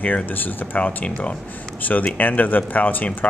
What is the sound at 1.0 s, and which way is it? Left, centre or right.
Speech, left.